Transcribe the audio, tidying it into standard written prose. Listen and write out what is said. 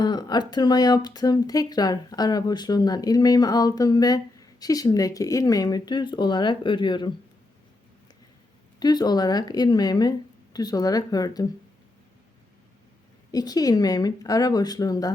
Arttırma yaptım. Tekrar ara boşluğundan ilmeğimi aldım ve şişimdeki ilmeğimi düz olarak örüyorum. Düz olarak ilmeğimi düz olarak ördüm. İki ilmeğimin ara boşluğunda.